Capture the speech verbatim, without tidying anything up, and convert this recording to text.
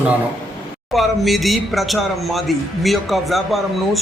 వ్యాపారం మీది, ప్రచారం మాది. మీ యొక్క వ్యాపారంను.